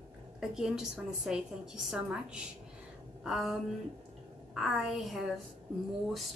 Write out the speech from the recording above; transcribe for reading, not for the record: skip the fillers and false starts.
Again, just want to say thank you so much. I have more.